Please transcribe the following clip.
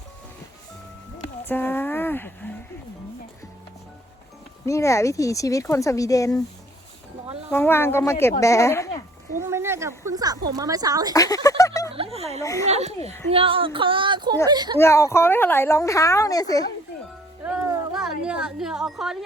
จ้า นี่แหละวิถีชีวิตคนสวีเดน ว่างๆก็มาเก็บแบร์ คุ้มไหมเนี่ยกับเพิ่งสระผมมาเมื่อเช้า เหงื่อออกคอคุ้ม เหงื่อออกคอไม่เท่าไหร่รองเท้าเนี่ยสิ เออว่าเหงื่อออกคอนี่